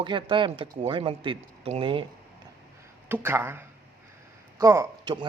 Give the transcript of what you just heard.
แค่แต้มตะกั่วให้มันติดตรงนี้ ทุกขา ก็จบงาน